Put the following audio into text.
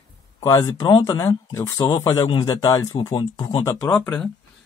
Quase pronta, né? Eu só vou fazer alguns detalhes por conta própria, né?